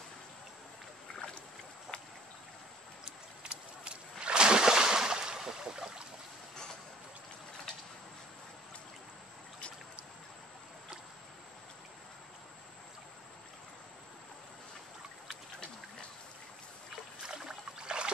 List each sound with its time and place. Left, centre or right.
1.9 s boat: left
3.1 s a sound: right
17.2 s boat: centre
17.7 s rowboat: right